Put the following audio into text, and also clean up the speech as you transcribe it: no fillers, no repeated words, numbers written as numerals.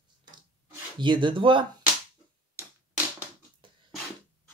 ед2.